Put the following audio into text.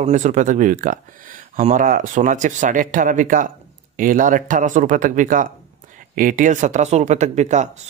19 रुपये तक भी बिका। हमारा सोना चिप्स 18.5 बिका, LR 1800 रुपये तक बिका, ATL 1700 रुपये तक बिका।